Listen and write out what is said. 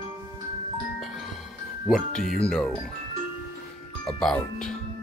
What do you know about